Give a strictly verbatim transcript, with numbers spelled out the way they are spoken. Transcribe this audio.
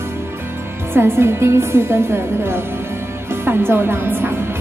算是第一次跟着这个伴奏这样唱。